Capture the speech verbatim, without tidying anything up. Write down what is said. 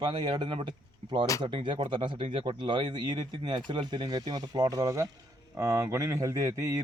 ಅಂದ್ರೆ ಎರಡು ದಿನ ಬಿಟ್ಟು ಫ್ಲವರಿಂಗ್ ಸೆಟ್ಟಿಂಗ್ ಜೆ ಕೊಡ್ತಾರೆ, ಸೆಟ್ಟಿಂಗ್ ಜೆ ಕೊಟ್ಟಿಲ್ಲ. ಇದು ಈ ರೀತಿ ನ್ಯಾಚುರಲ್ ತಿನ್ನಿಂಗ್ ಐತಿ ಮತ್ತು ಪ್ಲಾಟ್ದೊಳಗೆ ಗೊಣಿನೂ ಹೆಲ್ದಿ ಐತಿ. ಈ.